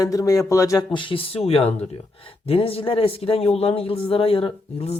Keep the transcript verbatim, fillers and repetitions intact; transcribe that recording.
Yapılacakmış hissi uyandırıyor. Denizciler eskiden yollarını yıldızlara yıldız.